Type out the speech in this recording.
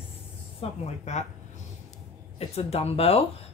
Something like that. It's a Dumbo.